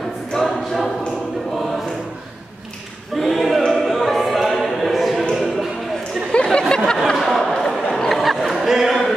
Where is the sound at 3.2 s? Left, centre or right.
Centre.